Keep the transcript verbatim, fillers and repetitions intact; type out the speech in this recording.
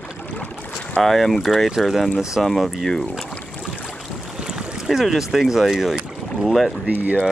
I am greater than the sum of you. These are just things I like let the uh,